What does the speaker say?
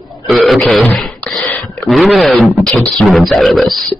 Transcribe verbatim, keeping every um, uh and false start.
Okay, we're gonna take humans out of this.